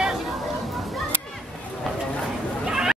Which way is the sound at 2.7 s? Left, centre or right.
Centre.